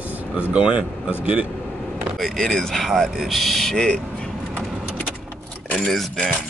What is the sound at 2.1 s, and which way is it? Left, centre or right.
Speech, centre.